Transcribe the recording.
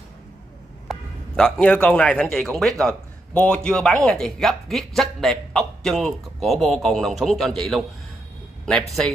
Đó, như con này thì anh chị cũng biết rồi, bô chưa bắn anh chị, gấp ghiết rất đẹp, ốc chân của bô còn nòng súng cho anh chị luôn, nẹp xi.